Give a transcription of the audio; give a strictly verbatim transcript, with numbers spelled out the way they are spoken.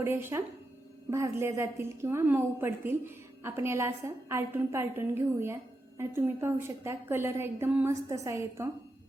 थोड्याशा भाजल्या जातील किंवा मऊ पडतील. आपण याला असं आलटून पालटून घेऊया आणि तुम्ही पाहू शकता, कलर एकदम मस्त असा येतो.